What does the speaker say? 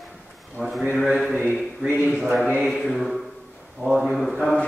I want to reiterate the greetings that I gave to all of you who have come.